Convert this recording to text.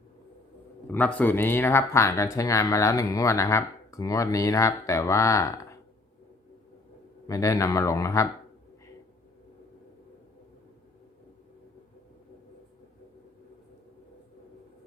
สำหรับสูตรนี้นะครับ ผ่านการใช้งานมาแล้ว1งวดนะครับคืองวดนี้นะครับ แต่ว่า ไม่ได้นำมาลงนะครับ